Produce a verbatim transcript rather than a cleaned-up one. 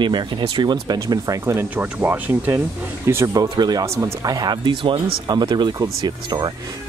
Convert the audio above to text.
The American history ones, Benjamin Franklin and George Washington. These are both really awesome ones. I have these ones, um, but they're really cool to see at the store.